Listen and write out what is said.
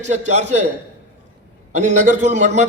400 आणि नगरसूल मडमड.